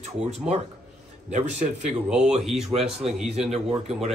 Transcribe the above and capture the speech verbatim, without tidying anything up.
Towards Mark. Never said Figueroa, he's wrestling, he's in there working, whatever.